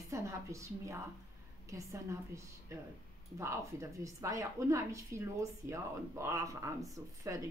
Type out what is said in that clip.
Gestern habe ich, war auch wieder, es war ja unheimlich viel los hier und boah, abends so fertig.